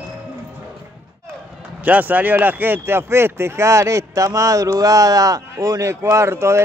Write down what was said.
Ya salió la gente a festejar esta madrugada, 1:15 de